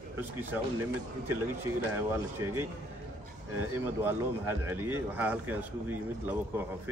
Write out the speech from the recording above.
Xuskiisa u nimid, intii laga sheegi lahay waa la sheegay. Imad waa loo mahad celiyey. Waxaa halkan iskugu yimid laba koox oo.